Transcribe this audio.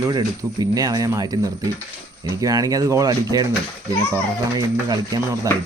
എടുത്തു, പിന്നെ അവനെ മാറ്റി നിർത്തി. എനിക്ക് വേണമെങ്കിൽ അത് ഗോൾ അടിക്കായിരുന്നു. പിന്നെ കുറേ സമയം ഇന്ന് കളിക്കാമെന്നോർത്ത്.